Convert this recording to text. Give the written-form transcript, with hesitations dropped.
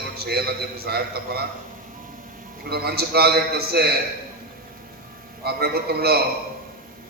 చేయాలని చెప్పి ఆయన తప్పన. ఇక్కడ మంచి ప్రాజెక్ట్ వస్తే ఆ ప్రభుత్వంలో.